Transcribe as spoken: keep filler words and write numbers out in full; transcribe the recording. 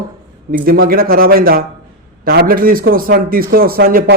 నీకు దిమాగిన ఖరాబ్ అయిందా? టాబ్లెట్లు తీసుకొని వస్తా తీసుకొని వస్తా అని చెప్పాలి.